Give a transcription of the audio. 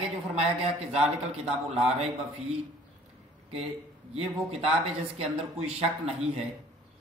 जो फरमाया गया कि ज़ालिकल किताब ला रैब फ़ी, कि ये वो किताब है जिसके अंदर कोई शक नहीं है।